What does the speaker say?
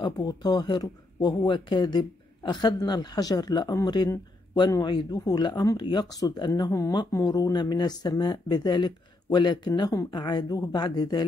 أبو طاهر وهو كاذب: أخذنا الحجر لأمر ونعيده لأمر، يقصد أنهم مأمورون من السماء بذلك، ولكنهم أعادوه بعد ذلك.